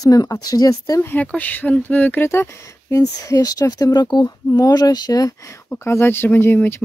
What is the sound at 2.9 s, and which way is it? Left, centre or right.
Speech, left.